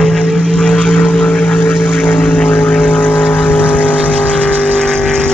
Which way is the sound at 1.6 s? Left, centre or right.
Left.